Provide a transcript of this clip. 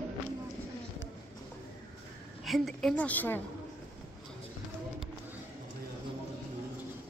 Hent endnu sværere.